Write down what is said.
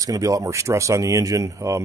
It's going to be a lot more stress on the engine.